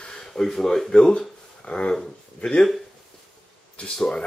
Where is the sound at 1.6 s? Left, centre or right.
Left.